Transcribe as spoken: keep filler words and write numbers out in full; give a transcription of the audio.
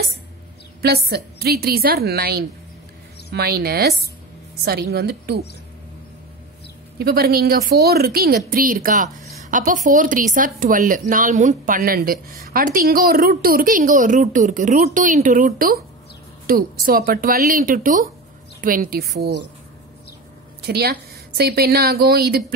Plus three threes are nine minus, sorry, இங்க வந்து two. இப்போ பாருங்க, இங்க ஃபோர் இருக்கு, இங்க த்ரீ இருக்கா? அப்போ four three sir twelve, நாலு மூணு பன்னெண்டு. அடுத்து இங்க ஒரு ரூட் டூ இருக்கு, இங்க ஒரு ரூட் டூ இருக்கு. Root two into root two two. So அப்போ twelve into two twenty four. சரியா? ஸோ இப்போ என்ன ஆகும்? இது.